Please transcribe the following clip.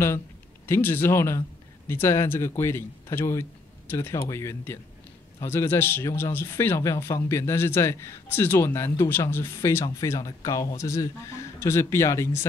呢，停止之后呢，你再按这个归零，它就会这个跳回原点。好，这个在使用上是非常非常方便，但是在制作难度上是非常非常的高哦。这是就是 BR03。